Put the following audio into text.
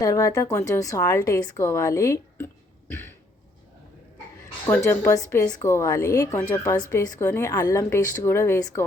తర్వాత కొంచెం సాల్ట్ వేసుకోవాలి, కొంచెం పసుపు వేసుకోవాలి. కొంచెం పసుపు వేసుకొని అల్లం పేస్ట్ కూడా వేసుకోవాలి.